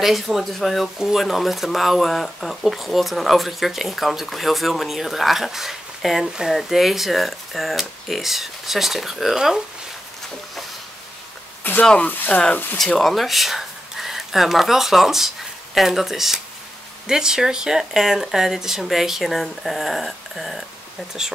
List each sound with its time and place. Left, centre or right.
0.0 s speech: centre
11.8 s speech: centre
12.1 s speech: left
12.7 s speech: centre